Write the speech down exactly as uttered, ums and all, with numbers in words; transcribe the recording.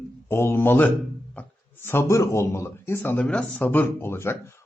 Olmalı. Bak, sabır olmalı. İnsanda biraz sabır olacak.